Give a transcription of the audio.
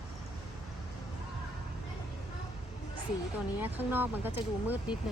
สีตัวนี้ข้างนอกมันก็จะดูมืดนิดนึง